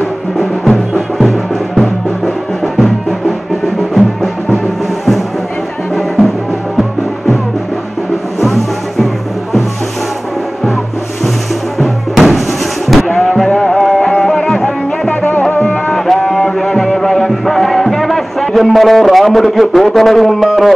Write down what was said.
జన్మలో రాముడికి దూతలై ఉన్నారు.